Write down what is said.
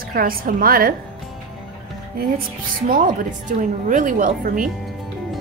Cross Hamada. And it's small, but it's doing really well for me.